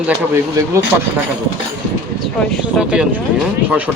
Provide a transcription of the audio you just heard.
দেখাবো এগুলো, এগুলো 600 টাকা জোড়া। 600 টাকা জোড়া। সৌদিয়ান চুড়ি, হ্যাঁ, 600।